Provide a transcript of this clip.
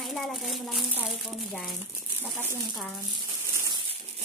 Ilalagay mo lang yung styrofoam dyan. Dapat yung cam.